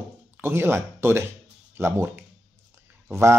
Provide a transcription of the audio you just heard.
Có nghĩa là tôi đây là 1. Và